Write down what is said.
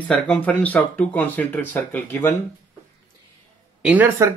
Circumference of two concentric circle given. Inner circle.